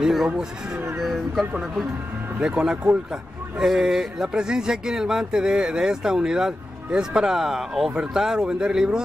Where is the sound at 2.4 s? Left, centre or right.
Centre.